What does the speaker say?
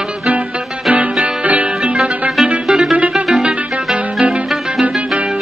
(no speech)